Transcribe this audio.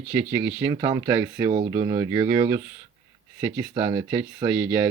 Çekilişin tam tersi olduğunu görüyoruz. 8 tane tek sayı geldi.